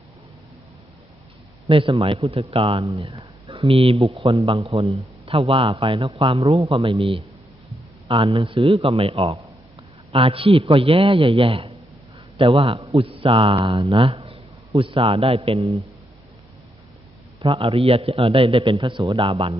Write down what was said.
ในสมัยพุทธกาลเนี่ย มีบุคคลบางคนถ้าว่าไปแล้วความรู้ก็ไม่มี อ่านหนังสือก็ไม่ออก อาชีพก็แย่แย่ แต่ว่าอุตส่าห์นะ อุตส่าห์ได้เป็น พระอริยะได้เป็นพระโสดาบัน